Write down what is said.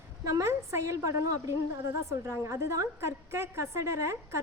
நம்ம செயல்படணும் அப்படின்னு அதை தான் சொல்கிறாங்க. அதுதான் கற்க கசடர.